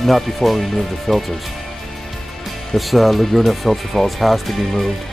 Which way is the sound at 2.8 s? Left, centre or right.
Centre.